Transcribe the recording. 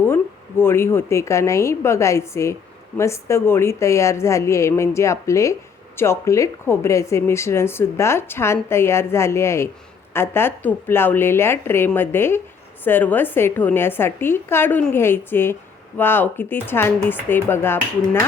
गोळी होते का नाही बघायचे. मस्त गोळी तयार झाली आहे, म्हणजे आपले चॉकलेट खोबऱ्याचे मिश्रणसुद्धा छान तयार झाले आहे. आता तूप लावलेल्या ट्रेमध्ये सर्व सेट होण्यासाठी काढून घ्यायचे. वाव, किती छान दिसते बघा. पुन्हा.